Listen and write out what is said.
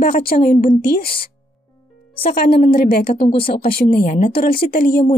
Bakit siya ngayon buntis? Saka naman, Rebecca, tungkol sa okasyon na yan, natural si Talia muna.